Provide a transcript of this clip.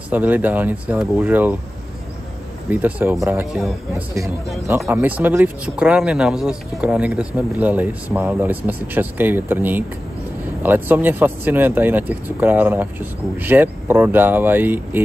Stavili dálnici, ale bohužel vítr se obrátil, nestihnul. No a my jsme byli v cukrárně, nám zase cukrárně, kde jsme bydleli, Smile, dali jsme si český větrník. Ale co mě fascinuje tady na těch cukrárnách v Česku, že prodávají i